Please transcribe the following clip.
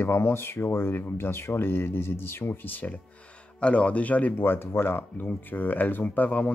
Vraiment sur, bien sûr, les éditions officielles. Alors déjà les boîtes, voilà, donc elles n'ont pas vraiment.